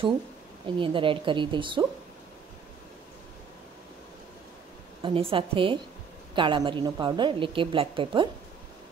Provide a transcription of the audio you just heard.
એની અંદર એડ કરી દઈશું અને સાથે કાળા મરીનો પાવડર એટલે કે બ્લેક પેપર.